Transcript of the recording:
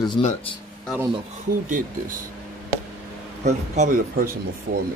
Is nuts. I don't know who did this. Probably the person before me.